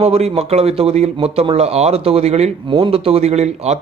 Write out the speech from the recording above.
தருமபுரி மக்களவைத் தொகுதியில் மொத்தமுள்ள 6 தொகுதிகளில் 3 தொகுதிகளில்.